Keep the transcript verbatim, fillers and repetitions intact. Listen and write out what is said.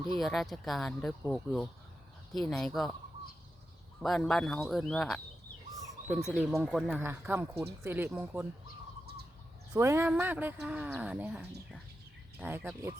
ที่ราชการได้ปลูกอยู่ ที่ไหนก็ บ้านบ้านเฮาเอิ้นว่า เป็นสิริมงคลนะคะค้ำคูณสิริมงคล สวยงามมากเลยค่ะนี่ค่ะนี่ค่ะ ถ่ายกับ F.